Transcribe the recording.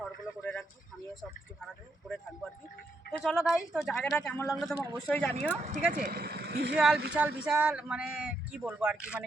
ঘরগুলো করে রাখবো, আমিও সব কিছু ভাড়া দেবো, করে থাকবো আর কি। তো চলো গাইস, তো জায়গাটা কেমন লাগলো তোমরা অবশ্যই জানিও, ঠিক আছে? বিশাল বিশাল বিশাল, মানে কি বলবো আর কি, মানে।